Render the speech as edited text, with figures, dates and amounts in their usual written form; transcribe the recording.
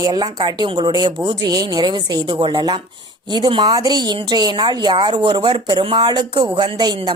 எல்லாம் காட்டி உங்களுடைய பூஜையை நிறைவு செய்து கொள்ளலாம். இது மாதிரி இன்றைய நாள் யார் ஒருவர் பெருமாளுக்கு உகந்த இந்த